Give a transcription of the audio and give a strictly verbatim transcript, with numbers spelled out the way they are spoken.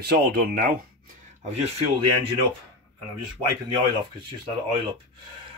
It's all done now. I've just fueled the engine up and I'm just wiping the oil off because it's just had oil up.